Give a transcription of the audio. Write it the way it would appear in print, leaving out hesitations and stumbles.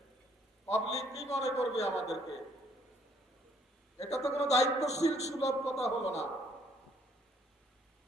Public কি মনে করবে আমাদেরকে? এটা তো কোনো দায়িত্বশীল সুলভ কথা হলো না।